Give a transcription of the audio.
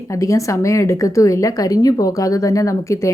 അധികം സമയം എടുക്കത്തുമില്ല. കരിഞ്ഞു പോകാതെ തന്നെ നമുക്ക് ഈ